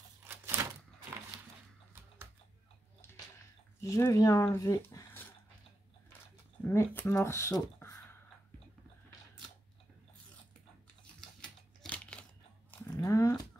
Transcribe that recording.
Je viens enlever mes morceaux. Voilà.